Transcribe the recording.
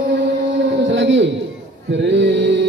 Terus lagi. Terus.